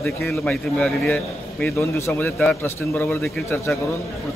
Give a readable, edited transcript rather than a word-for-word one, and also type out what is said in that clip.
देखील माहिती मिळालेली आहे. मी 2 दिवसामध्ये त्या ट्रस्टींबरोबर देखील चर्चा करून.